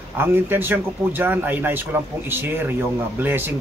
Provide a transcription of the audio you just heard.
Ang intention ko po dyan ay nais ko lang pong i-share yung blessing.